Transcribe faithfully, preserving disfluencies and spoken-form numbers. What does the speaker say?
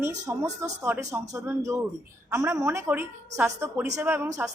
সমস্ত স্তরে সংশোধন জরুরি। আমরা মনে করি স্বাস্থ্য পরিষেবা এবং স্বাস্থ্য।